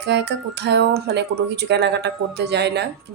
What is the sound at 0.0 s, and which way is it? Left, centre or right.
Speech, right.